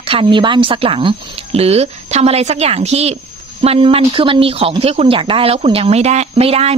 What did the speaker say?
คันมีบ้านสักหลัง หรือทำอะไรสักอย่างที่มันคือมันมีของที่คุณอยากได้แล้วคุณยังไม่ได้